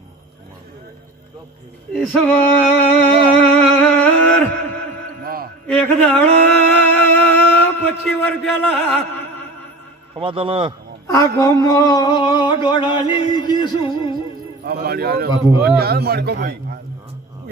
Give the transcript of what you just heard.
ઈશ્વર એક દાડો 25 વર્ષ પેલા આ ગોમો ડોડાલી જીસું. બાપુ.